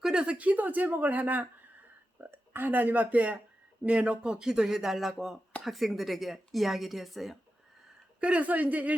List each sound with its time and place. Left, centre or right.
0.0 s speech: centre
8.2 s speech: right